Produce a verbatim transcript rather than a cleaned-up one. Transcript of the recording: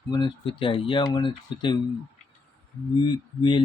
वनस्पती आहे. या वनस्पती वेल.